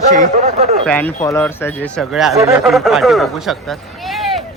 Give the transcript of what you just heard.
Fan followers आहे जे सगळे आलेले आहेत, तुम्ही पाठी बघू शकतात.